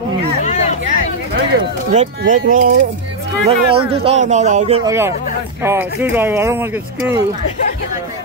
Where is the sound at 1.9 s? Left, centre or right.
Right.